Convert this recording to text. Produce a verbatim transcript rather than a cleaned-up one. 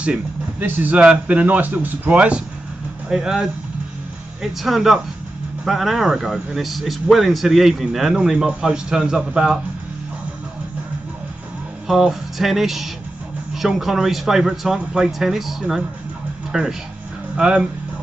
This has uh, been a nice little surprise. It, uh, it turned up about an hour ago, and it's, it's well into the evening now. Normally my post turns up about half ten-ish. Sean Connery's favourite time to play tennis, you know, tennis. Um,